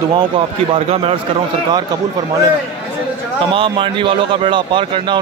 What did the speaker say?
दुआओं को आपकी बारगाह में अर्ज़ कर रहा हूँ, सरकार कबूल फरमा लेना। तमाम मांडवी वालों का बेड़ा पार करना।